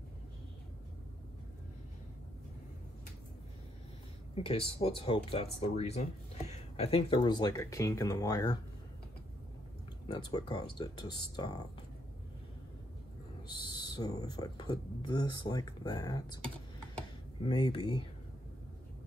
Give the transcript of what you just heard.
Okay, so let's hope that's the reason. I think there was like a kink in the wire. That's what caused it to stop. So if I put this like that, maybe.